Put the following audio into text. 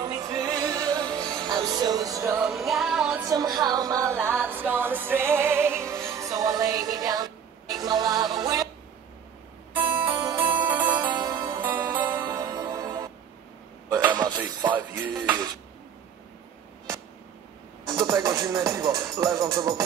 Me through. I'm so strung out, somehow my life's gone astray. So I lay me down, take my love away. MIC 5 years. Do tego zimne piwo, leżąc obok.